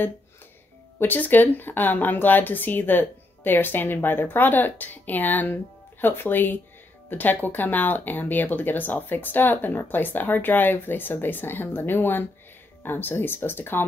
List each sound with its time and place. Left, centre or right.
0.9 s speech: left